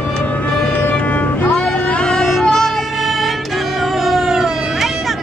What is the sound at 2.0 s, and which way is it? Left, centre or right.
Music, centre.